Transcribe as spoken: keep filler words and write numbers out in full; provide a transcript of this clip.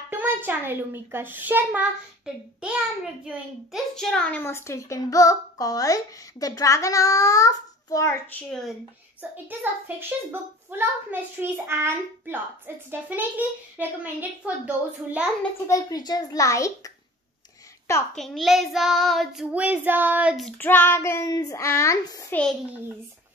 To my channel Umika Sharma. Today I'm reviewing this Geronimo Stilton book called The Dragon of Fortune. So it is a fictitious book full of mysteries and plots. It's definitely recommended for those who love mythical creatures like talking lizards, wizards, dragons and fairies.